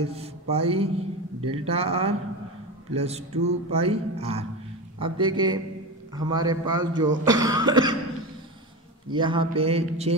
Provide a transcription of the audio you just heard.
Pi delta r plus 2 pi r। अब देखिए, हमारे पास जो यहाँ पे।